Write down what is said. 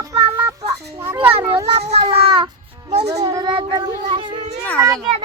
পালা পালা পালা বন্ধুরা।